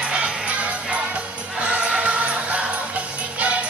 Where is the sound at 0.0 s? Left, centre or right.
Right.